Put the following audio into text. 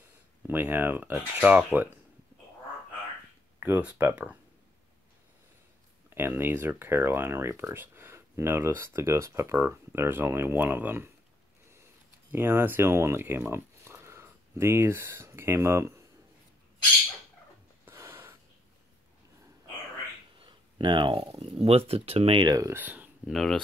We have a chocolate ghost pepper. And these are Carolina Reapers. Notice the ghost pepper, there's only one of them. Yeah, that's the only one that came up. These came up. Now, with the tomatoes, notice